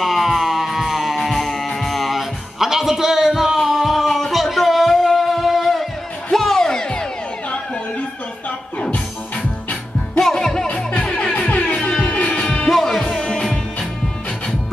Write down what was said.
Anaanza tena. Twende. One. Police don't stop. One. One.